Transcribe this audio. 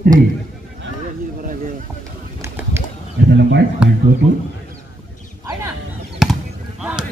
3. SLM Boys point 4-2.